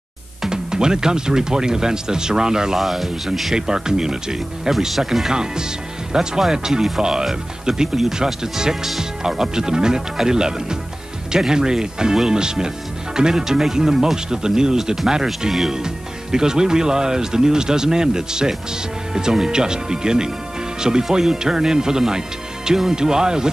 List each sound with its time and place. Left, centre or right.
0.5 s speech: centre
2.8 s speech: centre
3.5 s speech: centre
4.7 s speech: centre
5.3 s speech: centre